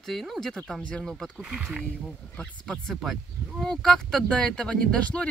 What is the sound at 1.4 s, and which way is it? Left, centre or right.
Speech, centre.